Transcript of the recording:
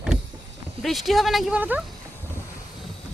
বৃষ্টি হবে নাকি বলো তো?